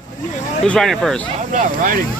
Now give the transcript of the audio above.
Who's riding first? I'm not riding.